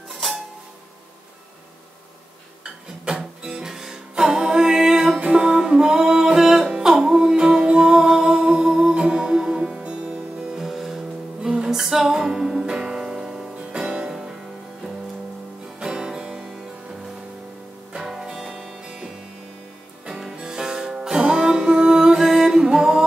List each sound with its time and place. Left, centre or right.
0.1 s a sound: centre
2.6 s music: centre
13.7 s music: right
14.0 s music: centre
15.8 s music: centre
17.9 s music: centre